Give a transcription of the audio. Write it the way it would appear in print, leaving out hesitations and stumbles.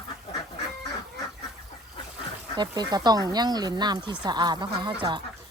แต่เป็ดก็ต้องยังเล่นน้ำที่สะอาดเนาะค่ะเขาจะ